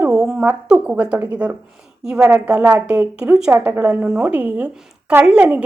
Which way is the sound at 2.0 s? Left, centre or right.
Centre.